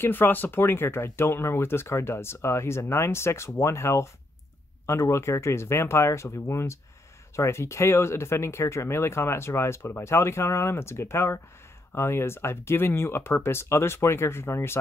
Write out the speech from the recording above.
Deacon Frost supporting character. I don't remember what this card does. He's a 9/6, 1 health underworld character. He's a vampire, so if he wounds, sorry, if he KOs a defending character in melee combat and survives, put a vitality counter on him. That's a good power. He is, I've given you a purpose. Other supporting characters on your side.